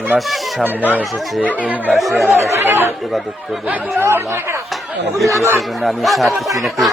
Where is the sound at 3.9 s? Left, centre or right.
Right.